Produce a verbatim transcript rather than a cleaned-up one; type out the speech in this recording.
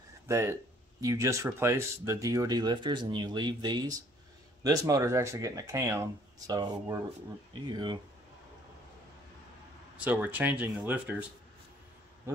That you just replace the D O D lifters and you leave these. This motor is actually getting a cam, so we're, we're you. So we're changing the lifters.